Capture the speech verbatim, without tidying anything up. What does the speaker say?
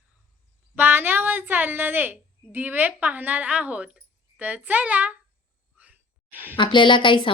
पाण्यावर चालणारे दिवे पाहणार आहोत. तर चला. आपल्याला काही.